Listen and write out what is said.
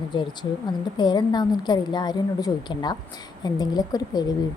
വിചാരിച്ചു. അതിന്റെ പേരെന്താണെന്ന് എനിക്കറിയില്ല, ആരും എന്നോട് ചോദിക്കണ്ട. എന്തെങ്കിലുമൊക്കെ ഒരു പേര്.